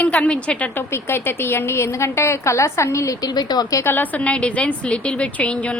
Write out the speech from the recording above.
కనిపించేటట్టు pick అయితే తీయండి, ఎందుకంటే కలర్స్ అన్ని లిటిల్ బిట్ ఒకే కలర్స్ ఉన్నాయి, designs little bit change ఉన్నాయి.